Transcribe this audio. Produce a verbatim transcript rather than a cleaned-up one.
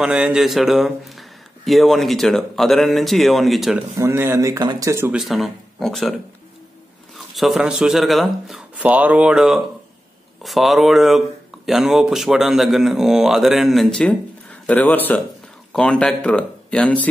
మనం ఏం చేశాడు, ఏ వన్కి ఇచ్చాడు, అదర్ ఎండ్ నుంచి ఏ వన్కి ఇచ్చాడు. ముందు అన్ని కనెక్ట్ చేసి చూపిస్తాను ఒకసారి. సో ఫ్రెండ్స్ చూశారు కదా, forward forward N O push button దగ్గర అదర్ ఎండ్ నుంచి రివర్స్ కాంటాక్టర్ ఎన్సి.